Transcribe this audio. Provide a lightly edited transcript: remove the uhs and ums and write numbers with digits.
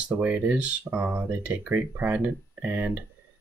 The way it is. They take great pride in it, and